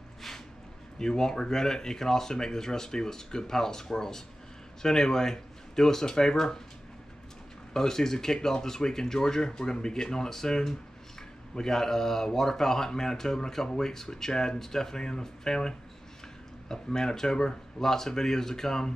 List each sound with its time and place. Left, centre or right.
0.9 s speech: left
7.7 s speech: centre